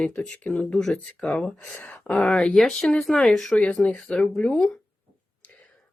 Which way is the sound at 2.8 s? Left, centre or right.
Centre.